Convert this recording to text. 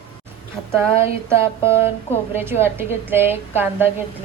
आता इथं आपण खोबऱ्याची वाटी घेतली, एक कांदा घेतले.